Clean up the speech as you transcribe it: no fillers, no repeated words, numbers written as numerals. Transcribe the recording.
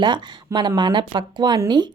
మన పక్వాన్ని.